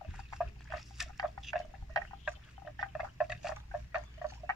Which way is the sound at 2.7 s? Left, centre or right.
Centre.